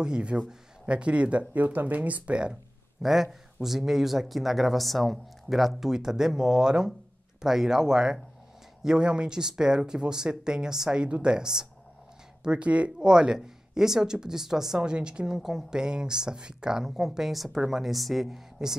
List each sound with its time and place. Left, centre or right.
0.0 s speech: centre
3.0 s speech: centre